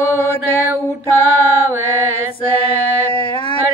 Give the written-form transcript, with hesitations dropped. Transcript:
गोद उठावे सै।